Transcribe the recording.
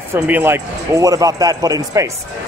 From being like, well, what about that, but in space?